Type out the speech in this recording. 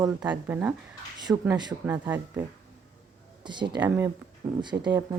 থাকবে না, শুকনা শুকনা থাকবে। তো সেটাই আপনার।